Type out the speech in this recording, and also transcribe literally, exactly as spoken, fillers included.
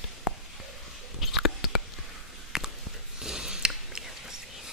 Mesmo assim.